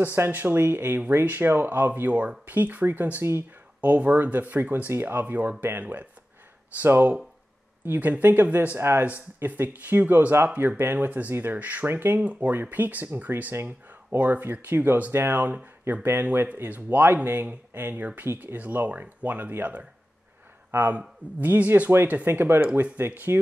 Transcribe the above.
Essentially a ratio of your peak frequency over the frequency of your bandwidth. So you can think of this as if the Q goes up, your bandwidth is either shrinking or your peak's increasing, or if your Q goes down, your bandwidth is widening and your peak is lowering, one or the other. The easiest way to think about it with the Q